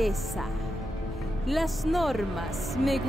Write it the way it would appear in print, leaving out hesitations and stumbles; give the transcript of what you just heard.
Las normas me